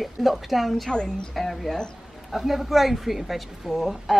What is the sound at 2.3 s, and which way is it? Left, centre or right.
A woman's voice, centre.